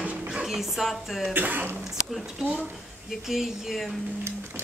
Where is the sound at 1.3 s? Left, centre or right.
Right.